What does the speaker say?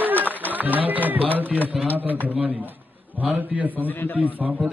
భారతీయ సనాతన ధర్మాన్ని, భారతీయ సంస్కృతి సాంప్రదాయ.